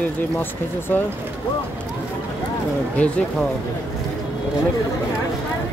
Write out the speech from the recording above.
যে মাছ খেতে চায় ভেজে খাওয়াবে অনেক।